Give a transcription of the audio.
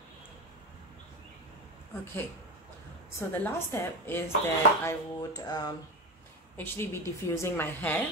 Okay, so the last step is that I would actually be diffusing my hair.